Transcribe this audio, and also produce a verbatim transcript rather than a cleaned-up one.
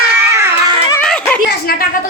This না টাকা তো।